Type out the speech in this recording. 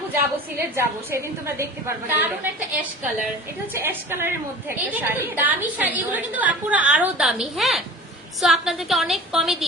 যাবো, সিলেট যাবো, সেদিন তোমরা দেখতে পারবে। দারুণ একটা অ্যাশ কালার। এটা হচ্ছে অ্যাশ কালারের মধ্যে একটা শাড়ি। এটা কিন্তু দামি শাড়ি, এগুলো কিন্তু আপুরা আরো দামি। হ্যাঁ, সো আপনাদেরকে অনেক কমে।